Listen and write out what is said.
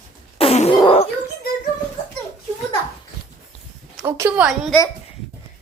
여기 내가 먹었던 큐브다. 어, 큐브 아닌데?